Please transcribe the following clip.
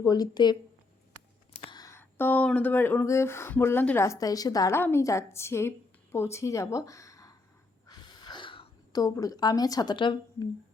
গলিতে। তো অনুদের বাড়ি, অনুকে বললাম তুই রাস্তায় এসে দাঁড়া, আমি যাচ্ছি, এই পৌঁছেই যাব। তো আমি আর ছাতাটা।